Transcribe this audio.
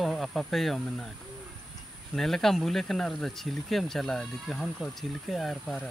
Apapeyo mena kowa. Nelekam bule kena redo chilikem chala idi ke, hon ko chilike ayar pare.